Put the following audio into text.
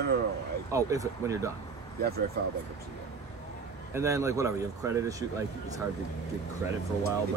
No. Oh, when you're done. After I file bankruptcy, yeah. And then, like, whatever, you have credit issue, like, it's hard to get credit for a while, but.